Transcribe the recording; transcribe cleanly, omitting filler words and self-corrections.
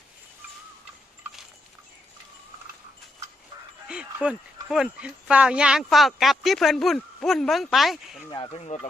พุ่นพุ่นฝ้าวยางฝ้าวกลับที่เพิ่นพุ่นพุ่นเบิ่งไป มันหยาถึงรถ